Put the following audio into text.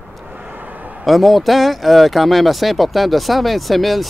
Un montant quand même assez important de 127